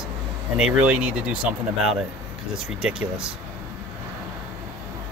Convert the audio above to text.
And they really need to do something about it because it's ridiculous.